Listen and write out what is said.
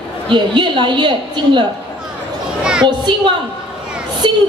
也越来越近了。我希望新。